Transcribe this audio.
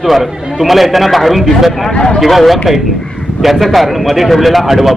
द्वार तुम्हाला येताना बाहेरून दिसत नाही किंवा ओळखता येत नाही. त्याचं कारण मध्ये ठेवलेला आडवा.